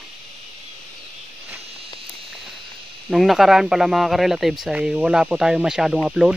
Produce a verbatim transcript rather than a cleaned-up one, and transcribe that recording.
Nung nakaraan pala mga ka-relatives ay wala po tayo masyadong upload.